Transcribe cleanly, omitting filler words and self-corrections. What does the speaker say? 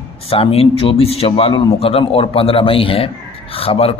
सामीन, 24 शव्वालुल मुकर्रम और 15 मई है। खबर।